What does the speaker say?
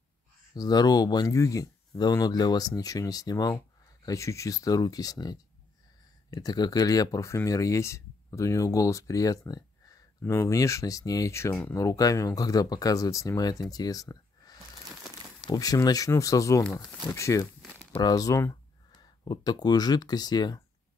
Здорово, бандюги. Давно для вас ничего не снимал. Хочу чисто руки снять. Это как Илья Парфюмер есть. Вот у него голос приятный. Но внешность ни о чем. Но руками он, когда показывает, снимает интересно. В общем, начну с озона. Вообще про озон. Вот такую жидкость я.